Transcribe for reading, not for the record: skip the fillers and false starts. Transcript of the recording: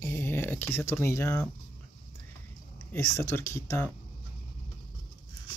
Aquí se atornilla esta tuerquita.